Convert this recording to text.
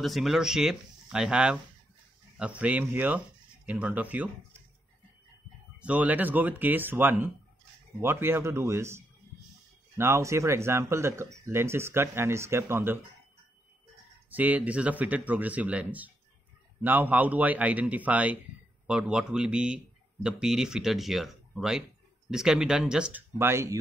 The similar shape, I have a frame here in front of you. So let us go with case 1. What we have to do is, now say for example the lens is cut and is kept on the, say this is a fitted progressive lens. Now how do I identify what will be the PD fitted here, right? This can be done just by